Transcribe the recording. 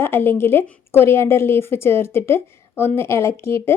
അല്ലെങ്കിൽ coriander leaf ചേർത്തിട്ട് ഒന്ന് ഇളക്കിയിട്ട്.